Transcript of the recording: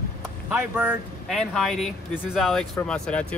Hi Bert and Heidi, this is Alex from Maserati.